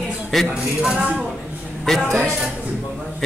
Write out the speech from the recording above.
Esto. Esto.